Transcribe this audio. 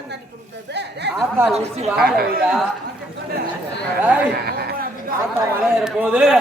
ஆத்தா உச்சி வாயில வைடா. ஏய், ஆத்தா மலை ஏற போகுது.